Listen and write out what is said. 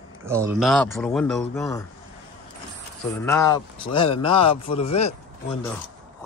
Oh, the knob for the window is gone. So it had a knob for the vent window.